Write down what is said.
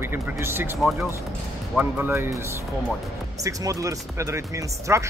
We can produce 6 modules. One villa is 4 modules. 6 modulars, Pedro, it means structure.